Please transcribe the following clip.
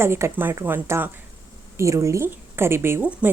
ಹಾಗೆ ಕಟ್ ಮಾಡಿರುವಂಥ ಈರುಳ್ಳಿ, ಕರಿಬೇವು.